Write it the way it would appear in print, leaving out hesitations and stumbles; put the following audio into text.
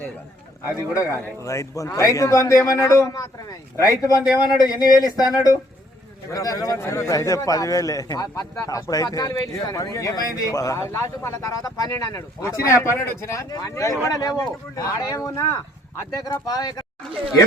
అది కూడా కాలే. రైతు బంధు ఏమన్నాడు? రైతు బంధు ఏమన్నాడు? ఎన్ని వేలు ఇస్తా అన్నాడు? అయితే 10,000 అప్పుడైతే. ఏమైంది? లాస్ట్ మళ్ళీ తర్వాత 12 అన్నాడు. వచ్చినా 12 వచ్చినా? 12 కూడా లేవు. ఆడేమున్నా అర్ధ ఎకరా పావు ఎకరా.